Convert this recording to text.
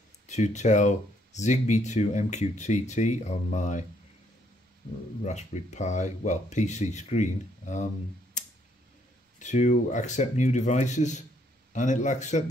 to tell Zigbee2MQTT on my Raspberry Pi, well, PC screen, to accept new devices, and it'll accept